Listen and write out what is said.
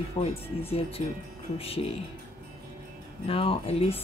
Before it's easier to crochet. Now at least.